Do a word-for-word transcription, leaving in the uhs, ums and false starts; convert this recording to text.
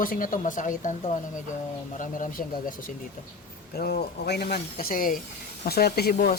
Bossing na to, masakitan to, ano, medyo marami-rami siyang gagastusin dito. Pero okay naman kasi maswerte si boss.